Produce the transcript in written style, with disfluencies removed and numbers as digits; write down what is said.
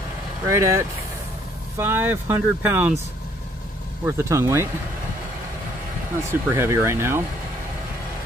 Right at 500 pounds worth of tongue weight. Not super heavy right now.